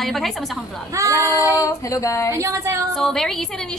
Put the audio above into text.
Pag-hi sa mo sa akong vlog. Hello! Hello guys! Annyeonghaseyo! So, very easy rin.